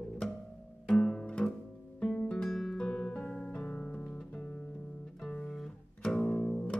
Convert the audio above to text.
(no speech)